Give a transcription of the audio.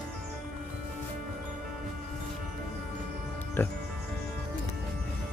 Udah.